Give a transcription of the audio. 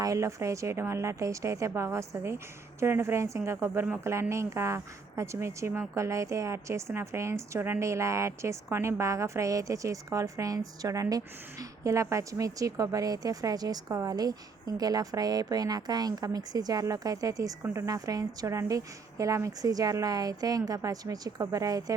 ఆయిల్లో ఫ్రై చేయడం వల్ల టేస్ట్ అయితే బాగా వస్తుంది. చూడండి ఫ్రెండ్స్, ఇంకా కొబ్బరి ముక్కలన్నీ ఇంకా పచ్చిమిర్చి ముక్కలు అయితే యాడ్ చేస్తున్నా ఫ్రెండ్స్. చూడండి, ఇలా యాడ్ చేసుకొని బాగా ఫ్రై అయితే చేసుకోవాలి ఫ్రెండ్స్. చూడండి, ఇలా పచ్చిమిర్చి కొబ్బరి అయితే ఫ్రై చేసుకోవాలి. ఇంకా ఇలా ఫ్రై అయిపోయినాక ఇంకా మిక్సీ జార్లోకి అయితే తీసుకుంటున్నా ఫ్రెండ్స్. చూడండి, ఇలా మిక్సీ జార్లో అయితే ఇంకా పచ్చిమిర్చి కొబ్బరి అయితే.